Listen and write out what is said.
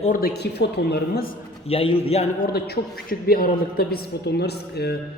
Oradaki fotonlarımız yayıldı. Yani orada çok küçük bir aralıkta biz fotonları